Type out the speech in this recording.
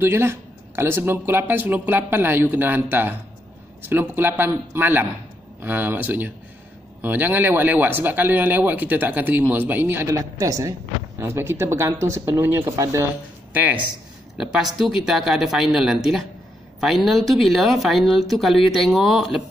Tu je lah. Kalau sebelum pukul 8, sebelum pukul 8 lah you kena hantar. Sebelum pukul 8 malam. Ha, maksudnya. Ha, jangan lewat-lewat. Sebab kalau yang lewat kita tak akan terima. Sebab ini adalah test. Eh. Ha, sebab kita bergantung sepenuhnya kepada test. Lepas tu kita akan ada final nantilah. Final tu bila? Final tu kalau you tengok.